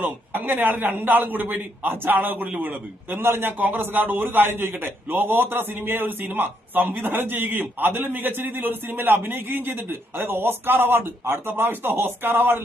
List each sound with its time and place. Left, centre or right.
0.0 s a man's voice: right
3.2 s a man's voice: right
3.8 s a man's voice: right